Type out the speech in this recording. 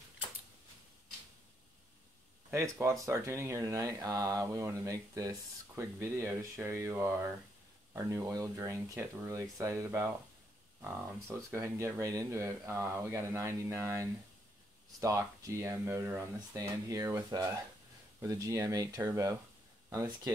Hey, it's Quadstar Tuning here tonight. We wanted to make this quick video to show you our new oil drain kit we're really excited about. So let's go ahead and get right into it. We got a 99 stock GM motor on the stand here with a GM8 turbo. Now this kit